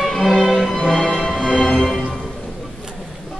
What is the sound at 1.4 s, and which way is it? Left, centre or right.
Music, left.